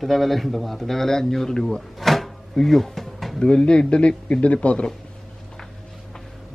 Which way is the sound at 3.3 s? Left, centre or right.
Left.